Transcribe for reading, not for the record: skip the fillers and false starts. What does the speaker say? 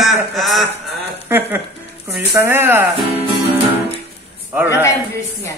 Kumita na yan ah. Alright. Ilan kayang views niya?